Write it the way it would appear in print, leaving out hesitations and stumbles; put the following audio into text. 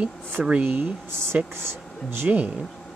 3, 6G.